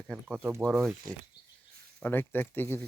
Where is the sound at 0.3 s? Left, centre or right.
Right.